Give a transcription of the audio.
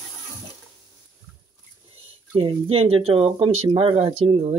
예, 이제 조금씩 맑아지는 것.